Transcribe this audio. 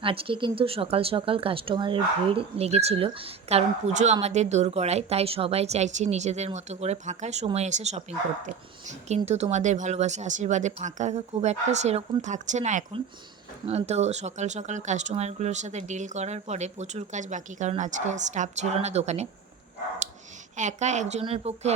আজকে কিন্তু সকাল সকাল কাস্টমারের ভিড় লেগেছিল, কারণ পুজো আমাদের দোরগোড়ায়, তাই সবাই চাইছে নিজেদের মতো করে ফাঁকা সময় এসে শপিং করতে। কিন্তু তোমাদের ভালোবাসা আশীর্বাদে ফাঁকা খুব একটা সেরকম থাকছে না এখন। তো সকাল সকাল কাস্টমারগুলোর সাথে ডিল করার পরে প্রচুর কাজ বাকি, কারণ আজকে স্টাফ ছিল না দোকানে। একা একজনের পক্ষে।